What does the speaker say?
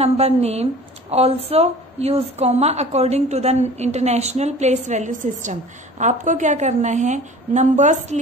Number name also use comma according to the international place value system. आपको क्या करना है, नंबर्स।